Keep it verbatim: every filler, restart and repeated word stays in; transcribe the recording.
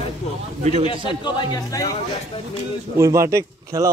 Video করতেছেন? ওই মাঠে খেলা।